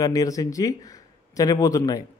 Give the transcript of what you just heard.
నీరసించి చనిపోతున్నాయి.